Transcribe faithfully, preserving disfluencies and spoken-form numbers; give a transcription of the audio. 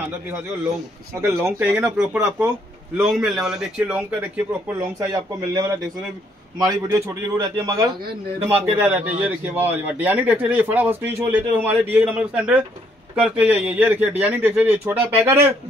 शानदार पीस आ जाएगा लॉन्ग। अगर लॉन्ग कहेंगे ना प्रॉपर आपको लॉन्ग मिलने वाला। देखिए लॉन्ग का देखिए proper long size आपको मिलने वाला। देख सकते हैं हमारी वीडियो छोटी जरूर रहती है मगर धमाकेदार रहती है। ये देखिए वाह वाह, डिजाइनिंग देखते रहिए, फटाफट स्क्रीनशॉट लेते हुए हमारे दिए नंबर पर सेंड करते जाइए। ये देखिए डिजाइनिंग देखते रहिए, छोटा पैकेट है।